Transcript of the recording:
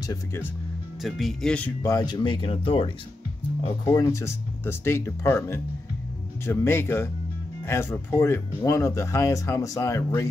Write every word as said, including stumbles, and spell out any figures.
Certificates to be issued by Jamaican authorities. According to the State Department, Jamaica has reported one of the highest homicide rates.